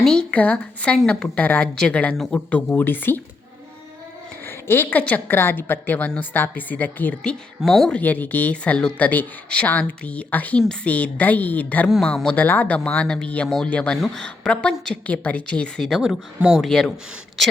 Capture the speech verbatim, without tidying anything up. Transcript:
ಅನೇಕ ಸಣ್ಣ ಪುಟ್ಟ ರಾಜ್ಯಗಳನ್ನು ಒಟ್ಟುಗೂಡಿಸಿ ಏಕಚಕ್ರಾಧಿಪತ್ಯವನ್ನು ಸ್ಥಾಪಿಸಿದ ಕೀರ್ತಿ ಮೌರ್ಯರಿಗೆ ಸಲ್ಲುತ್ತದೆ. ಶಾಂತಿ, ಅಹಿಂಸೆ, ದಯೆ, ಧರ್ಮ ಮೊದಲಾದ ಮಾನವೀಯ ಮೌಲ್ಯವನ್ನು ಪ್ರಪಂಚಕ್ಕೆ ಪರಿಚಯಿಸಿದವರು ಮೌರ್ಯರು.